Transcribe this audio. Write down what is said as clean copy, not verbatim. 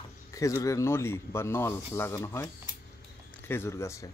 খেজুরের নলি বা নল লাগানো হয় খেজুর গাছে।